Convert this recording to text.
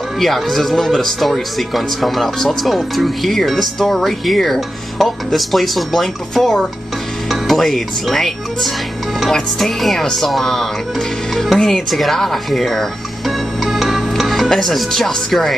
Yeah, because there's a little bit of story sequence coming up. So let's go through here. This door right here. Oh, this place was blank before. Blade's late. What's taking him so long? We need to get out of here. This is just great.